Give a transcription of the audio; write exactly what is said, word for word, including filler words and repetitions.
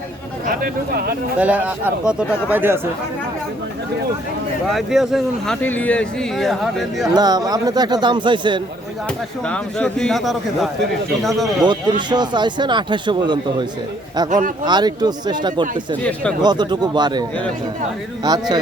তাহলে আ- আর কত টাকা বাইরে আছে? বাইরে আছে, এখন হাটে নিয়ে আইছি। না, আপনি তো একটা দাম চাইছেন। দাম চাইছি বত্রিশশো। বত্রিশশো চাইছেন, আঠাশশো পর্যন্ত হয়েছে। এখন আর একটু চেষ্টা করতেছেন কতটুকু বাড়ে। আচ্ছা।